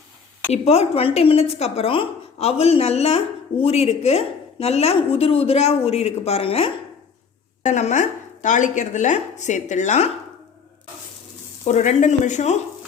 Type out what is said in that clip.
இப்போது 20 மினிட்ஸ்க்கு அப்புறம் அவல் நல்லா ஊறி இருக்கு. நல்லா உதிரு உதிராக ஊறி இருக்கு பாருங்கள். நம்ம தாளிக்கிறதுல சேர்த்துடலாம். ஒரு 2 நிமிஷம்.